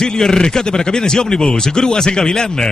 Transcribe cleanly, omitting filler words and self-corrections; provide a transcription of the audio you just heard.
Auxilio y rescate para camiones y ómnibus. Grúas El Gavilán.